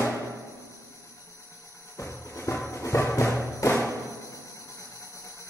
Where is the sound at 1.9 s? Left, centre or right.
Left.